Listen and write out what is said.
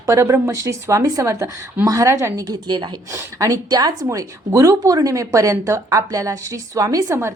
परब्रह्म श्री स्वामी समर्थ महाराजांनी घेतलेला आहे. आणि त्याचमुळे गुरुपौर्णिमेपर्यंत आपल्याला श्री स्वामी समर्थ.